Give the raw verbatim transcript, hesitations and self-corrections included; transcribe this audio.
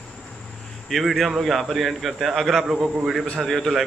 ये वीडियो हम लोग यहाँ पर ही एंड करते हैं। अगर आप लोगों को वीडियो पसंद आई हो तो लाइक।